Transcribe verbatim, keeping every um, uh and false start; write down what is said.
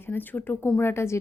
এখানে ছোট কুমড়াটা যে।